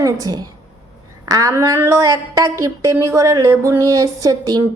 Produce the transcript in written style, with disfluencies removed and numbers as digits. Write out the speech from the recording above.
এনেছে। আম আনলো একটা, কিপটেমি করে লেবু নিয়ে এসছে তিনটে।